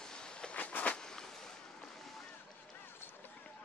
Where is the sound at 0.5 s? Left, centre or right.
Left.